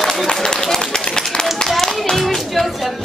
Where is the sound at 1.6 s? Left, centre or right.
Centre.